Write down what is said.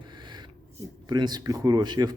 В принципі, хороші. Я